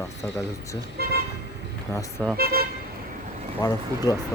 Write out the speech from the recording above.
রাস্তার কাজ হচ্ছে। রাস্তা 12 ফুট রাস্তা।